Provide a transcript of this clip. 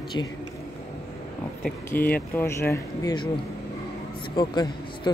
Вот такие тоже вижу. Сколько?